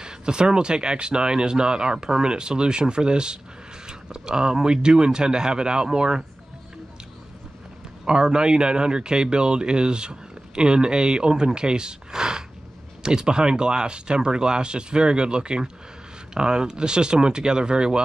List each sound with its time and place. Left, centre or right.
0.0 s speech: right
8.0 s speech: right